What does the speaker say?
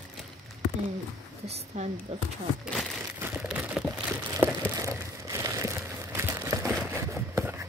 And the stand of Chopper.